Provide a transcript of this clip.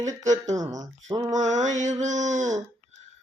இழுக்கட்டுமா சும்மா இரு.